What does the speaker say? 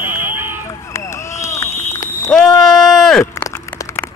Hey!